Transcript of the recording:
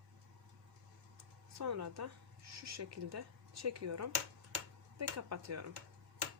Sonra da şu şekilde çekiyorum ve kapatıyorum.